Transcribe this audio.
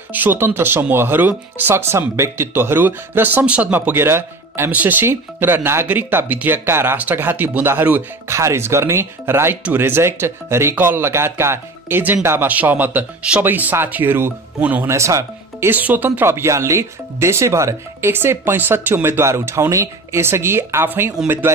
स्वतन्त्र समूहहरू, सक्षम व्यक्तित्वहरू र संसदमा पुगेर एमसीसी र नागरिकता विधेयकका राष्ट्रघाती बुँदाहरू खारेज गर्ने, right to reject, रिकल लगायतका एजेन्डामा सहमत सबै साथीहरू हुनुहुनेछ। यस स्वतन्त्र अभियानले देशैभर 165 उम्मेद्वार उठाउने, यसअघि आफै उम्मेद्वार।